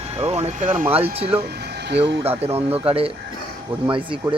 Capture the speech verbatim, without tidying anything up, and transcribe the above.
আরও অনেক টাকার মাল ছিল, কেউ রাতের অন্ধকারে বদমাইশি করে।